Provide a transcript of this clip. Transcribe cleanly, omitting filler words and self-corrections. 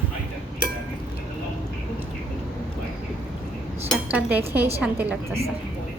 শাকটা দেখেই শান্তি লাগতেছে।